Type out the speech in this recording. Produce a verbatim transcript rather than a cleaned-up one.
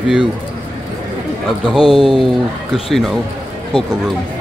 View of the whole casino poker room.